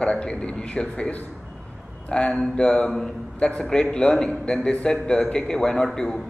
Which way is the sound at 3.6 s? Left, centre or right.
Centre.